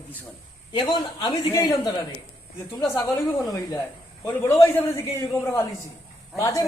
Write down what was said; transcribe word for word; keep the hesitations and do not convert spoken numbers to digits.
এখন আমি জিগাইলাম তারা যে তোমরা ছাগল কোনো হইলাই কোন বড় ভাই হিসাবে জিগাই আমরা পালিছি বাদে।